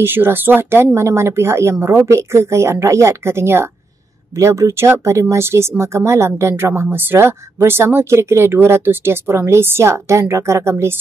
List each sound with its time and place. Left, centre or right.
0.0 s speech: right